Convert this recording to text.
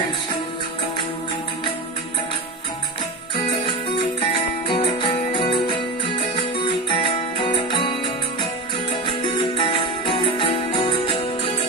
(no speech)